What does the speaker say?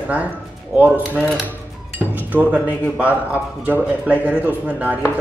रखना है और उसमें स्टोर करने के बाद आप जब अप्लाई करें तो उसमें नारियल।